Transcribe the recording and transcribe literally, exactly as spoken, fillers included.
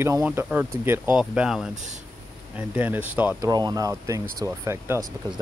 We don't want the earth to get off balance and then it start throwing out things to affect us, because